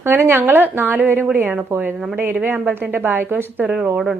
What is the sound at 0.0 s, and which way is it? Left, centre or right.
A woman's voice, right.